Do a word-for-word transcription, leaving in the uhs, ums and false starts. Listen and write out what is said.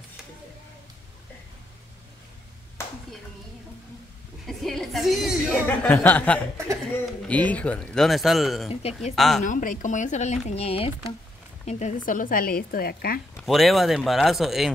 Sí, es mío. Es que él está Sí, yo. Híjole, ¿dónde está el...? Es que aquí está ah. mi nombre y como yo solo le enseñé esto, entonces solo sale esto de acá. Prueba de embarazo en